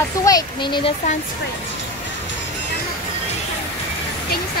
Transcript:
Have to wait. We need a sunscreen. Can you